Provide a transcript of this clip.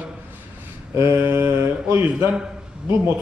O yüzden bu motor